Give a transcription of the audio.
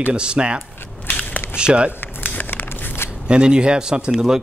Going to snap shut, and then you have something to look.